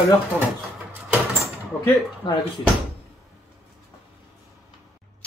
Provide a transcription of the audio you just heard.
Chaleur tournante. Ok, allez, tout de suite.